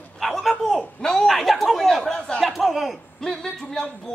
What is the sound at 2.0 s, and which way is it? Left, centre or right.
Speech, centre.